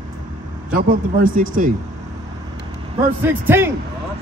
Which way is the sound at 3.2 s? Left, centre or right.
Centre.